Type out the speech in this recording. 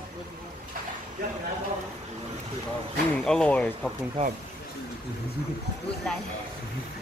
อร่อยขอบคุณครับ Good life.